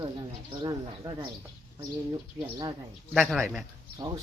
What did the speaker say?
อนั่นแหละตัวนั่นแหละเราได้พอยินเปลี่ยนเราได้ ได้เท่าไหร่แม่ 2